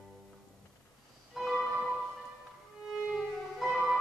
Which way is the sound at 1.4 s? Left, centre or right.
Centre.